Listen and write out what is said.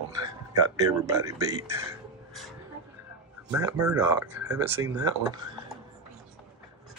Got everybody beat. Matt Murdock. Haven't seen that one.